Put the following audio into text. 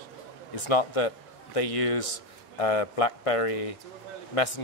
It's not that they use BlackBerry Messenger.